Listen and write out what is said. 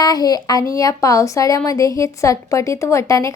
आहे आणि या पावसाळ्यामध्ये हे चटपटीत वाटाणे.